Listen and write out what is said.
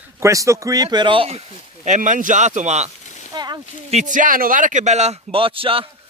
Questo qui però è mangiato, ma... Tiziano, guarda che bella boccia.